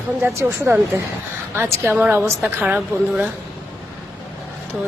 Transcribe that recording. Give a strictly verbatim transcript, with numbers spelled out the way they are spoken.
এখন যাচ্ছি ওষুধ আনতে। আজকে আমার অবস্থা খারাপ বন্ধুরা, তো।